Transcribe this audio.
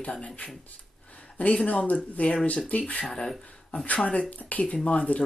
Dimensions. And even on the areas of deep shadow, I'm trying to keep in mind the